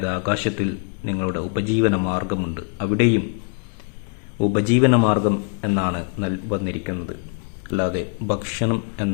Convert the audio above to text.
ആകാശത്തിൽ നിങ്ങളുടെ ഉപജീവന മാർഗമുണ്ട്. അവിടെയും ഉപജീവന മാർഗം എന്നാണ് വന്നിരിക്കുന്നത്, അല്ലാതെ ഭക്ഷണം.